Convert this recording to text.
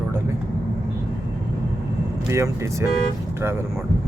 ರೋಡಲ್ಲಿ BMTCಯಲ್ಲಿ ಟ್ರಾವೆಲ್ ಮಾಡಿ.